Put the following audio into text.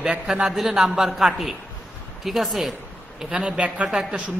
ব্যাখ্যা না দিলে নাম্বার কাটে, ঠিক আছে? এখানে ব্যাখ্যাটা একটা সুন্দর।